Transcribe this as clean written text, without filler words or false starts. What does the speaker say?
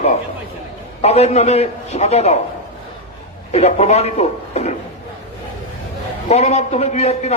তাদের নামে সাজা দেওয়া, এটা প্রমাণিত। গণমাধ্যমে দুই একদিন।